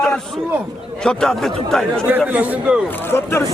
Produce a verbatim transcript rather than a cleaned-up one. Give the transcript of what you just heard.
সত্তর, আপনি সত্তর, সত্তর।